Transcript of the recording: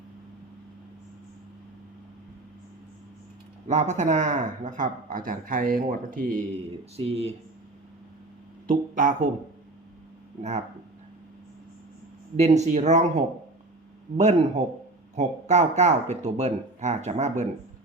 ลาวพัฒนานะครับ อาจารย์ไข่งวดวันที่ 4 ตุลาคม นะครับ เด่น4รอง6เบิ้ล6 6 9 9 เป็นตัวเบิ้ลถ้าจะมาเบิ้ล